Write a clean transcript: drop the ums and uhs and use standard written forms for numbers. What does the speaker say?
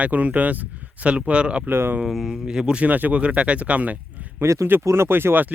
मायक्रोन्युट्रन्स, sulphur, आपलं हे बुरशीनाशक वगैरे टाकायचं काम नाही. म्हणजे तुमचे पूर्ण पैसे वाचले.